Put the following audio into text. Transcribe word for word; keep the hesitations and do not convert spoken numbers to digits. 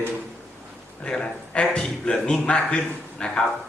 เรียกอะไร active learning มากขึ้นนะครับ